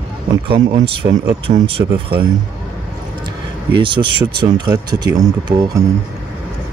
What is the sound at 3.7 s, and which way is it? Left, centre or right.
Speech, centre.